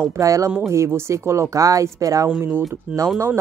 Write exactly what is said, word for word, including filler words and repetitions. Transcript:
Pra ela morrer, você colocar e esperar um minuto. Não, não, não.